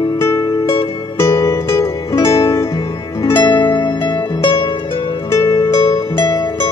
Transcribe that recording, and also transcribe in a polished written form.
(no speech)